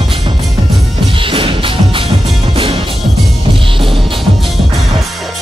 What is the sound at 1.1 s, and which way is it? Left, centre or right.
Music, centre.